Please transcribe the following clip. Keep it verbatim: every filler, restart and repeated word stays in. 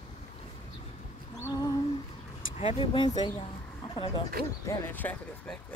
Um, happy Wednesday, y'all. I'm gonna go. Ooh, damn, that traffic is back there.